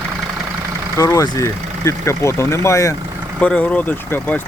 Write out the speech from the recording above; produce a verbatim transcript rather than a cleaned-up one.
Корозії під капотом немає. Перегородочка, бачите.